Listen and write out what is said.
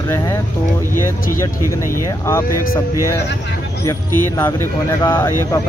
रहे हैं, तो ये चीज़ें ठीक नहीं है। आप एक सभ्य व्यक्ति नागरिक होने का एक।